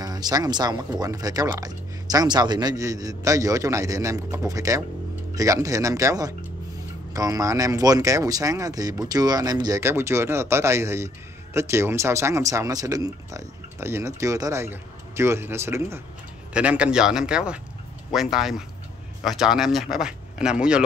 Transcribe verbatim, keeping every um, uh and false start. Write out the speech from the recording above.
Sáng hôm sau bắt buộc anh phải kéo lại. Sáng hôm sau thì nó tới giữa chỗ này thì anh em bắt buộc phải kéo. Thì rảnh thì anh em kéo thôi. Còn mà anh em quên kéo buổi sáng á, thì buổi trưa anh em về kéo buổi trưa nó tới đây thì tới chiều hôm sau, sáng hôm sau nó sẽ đứng. Tại tại vì nó chưa tới đây rồi, trưa thì nó sẽ đứng thôi. Thì anh em canh giờ anh em kéo thôi, quen tay mà. Rồi chào anh em nha, bye bye. Anh em muốn giao lưu.